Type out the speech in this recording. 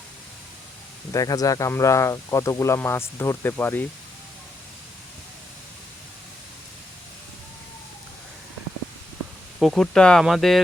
দেখা যাক আমরা কতগুলা মাছ ধরতে পারি। পুকুরটা আমাদের।